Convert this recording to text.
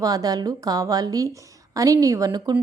ఆశీర్వాదాలు కావాలి అని నీవనుకుంటే.